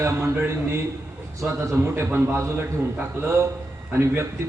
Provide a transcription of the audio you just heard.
मंडळींनी स्वतःचं मोठेपण बाजूला ठेवून टाकलं आणि व्यक्ती.